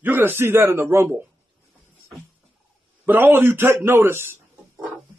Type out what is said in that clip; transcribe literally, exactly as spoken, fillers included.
You're gonna see that in the Rumble. But all of you take notice.